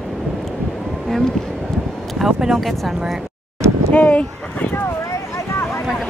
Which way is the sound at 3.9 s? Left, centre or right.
Left.